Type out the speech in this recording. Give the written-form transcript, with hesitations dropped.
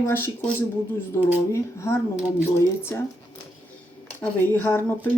Ваші кози будуть здорові, гарно вам дояться, а ви їх гарно пильнуєте.